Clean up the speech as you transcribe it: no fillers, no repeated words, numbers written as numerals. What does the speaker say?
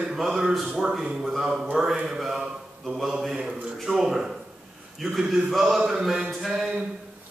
Mothers working without worrying about the well-being of their children. You could develop and maintain